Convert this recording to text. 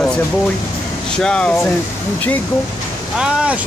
Grazie a voi. Ciao. Un cieco. Ah,